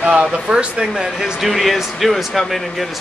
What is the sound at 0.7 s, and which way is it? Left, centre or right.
Speech, centre.